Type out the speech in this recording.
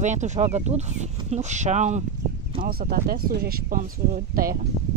Vento joga tudo no chão. Nossa, tá até sujo esse pano, sujou de terra.